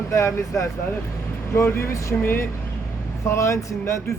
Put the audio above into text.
Dəyərli izləyicilərim, gördüyünüz kimi sarayın içində düz.